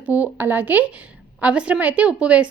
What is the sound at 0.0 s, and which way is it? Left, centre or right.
A woman's voice, centre.